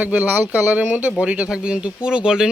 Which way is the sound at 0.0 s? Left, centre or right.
Right.